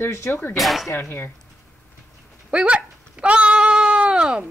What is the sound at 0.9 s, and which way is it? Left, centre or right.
Speech, left.